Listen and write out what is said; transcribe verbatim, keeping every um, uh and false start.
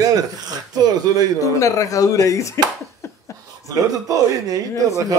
Todo solo ahí, no, Tuvo una rajadura ahí. Lo otro todo bien y ahí todo rajado.